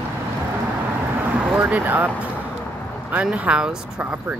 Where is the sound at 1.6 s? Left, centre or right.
Right.